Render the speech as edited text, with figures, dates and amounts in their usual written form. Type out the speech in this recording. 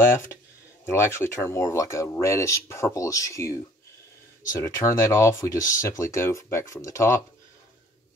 Left, it'll actually turn more of like a reddish purplish hue. So to turn that off, we just simply go back from the top.